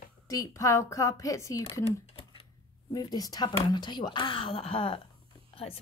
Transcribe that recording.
Deep pile carpet, so you can move this tab around. I'll tell you what, ow, that hurt. It's